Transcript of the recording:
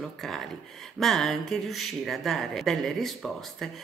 locali, ma anche riuscire a dare delle risposte.